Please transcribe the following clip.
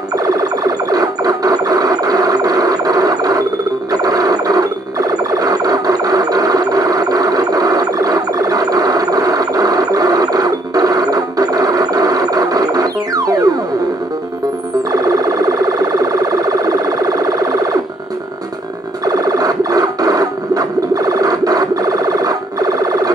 (no speech)